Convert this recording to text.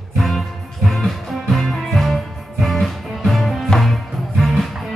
(no speech)